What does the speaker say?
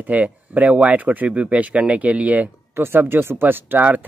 थे ब्रे वायट को ट्रिब्यूट पेश करने के लिए। तो सब जो सुपरस्टार।